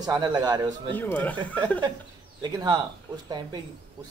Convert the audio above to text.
निशाना लगा रहे हो उसमें। लेकिन हाँ, उस टाइम पे उस।